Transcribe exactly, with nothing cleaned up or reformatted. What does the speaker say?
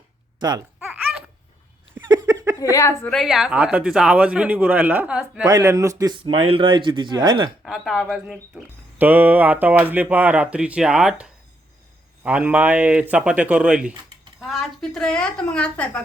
चाल. हे हसू राहिली असं. आता तिचा आवाज बी निघू राहिला. हसण्याचा. पहिल्या नुसती स्माईल राहायची तिची, आहे ना? आता आवाज निघतो. तर आता वाजले पहा रात्रीचे आठ आणि माय चपात्या करू राहिली. हा, आज पित्र आहे तर मग आज स्वयंपाक.